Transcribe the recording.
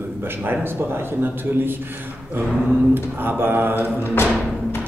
Überschneidungsbereiche natürlich, aber